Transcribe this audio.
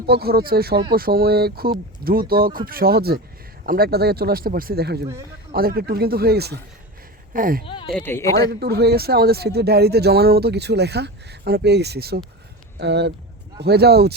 অল্প খরচে, স্বল্প সময়ে, খুব দ্রুত, খুব সহজে আমরা একটা জায়গায় চলে আসতে পারছি দেখার জন্য। আমাদের একটা ট্যুর কিন্তু হয়ে গেছে। হ্যাঁ, এটাই। আমাদের একটা ট্যুর হয়ে গেছে। আমাদের স্মৃতির ডায়েরিতে জমানোর মতো কিছু লেখা আমরা পেয়ে গেছি। সো হয়ে যাওয়া উচিত।